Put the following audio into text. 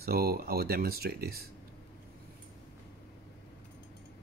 So I will demonstrate this.